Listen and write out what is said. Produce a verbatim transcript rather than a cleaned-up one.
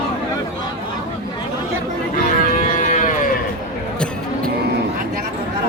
(no speech)